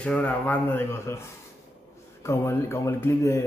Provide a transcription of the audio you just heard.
Lleva una banda de cosas. Como el clip de.